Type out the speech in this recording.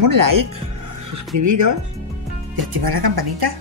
Un like, suscribiros y activar la campanita.